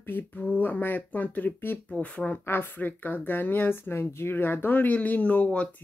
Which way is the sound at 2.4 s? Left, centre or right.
Left.